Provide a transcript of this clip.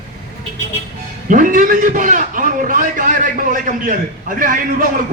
மிஞ்சி மிஞ்சி போனா அவன் ஒரு நாளைக்கு 1000 ரூபாய்க்கு மேல உழைக்க முடியாது. அதுவே 500 ரூபாய் உங்களுக்கு.